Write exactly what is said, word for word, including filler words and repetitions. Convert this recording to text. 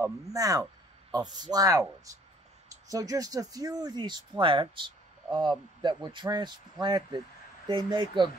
Amount of flowers. So just a few of these plants um, that were transplanted, they make a